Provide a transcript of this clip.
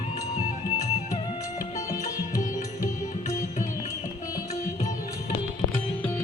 (no speech)